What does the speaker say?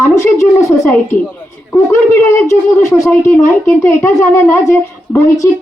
মানুষের জন্য সোসাইটি, কুকুর বিড়ালের জন্য তো সোসাইটি নয়। কিন্তু এটা জানে না যে বৈচিত্র্য।